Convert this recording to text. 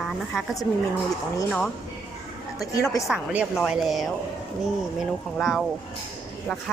านนะคะ ก็จะมีเมนูอยู่ตรงนี้เนาะ ตะกี้เราไปสั่งมาเรียบร้อยแล้ว นี่เมนูของเรา ราคา